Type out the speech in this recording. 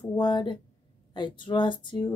Word. I trust you.